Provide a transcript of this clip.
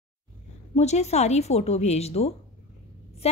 मुझे सारी फ़ोटो भेज दो।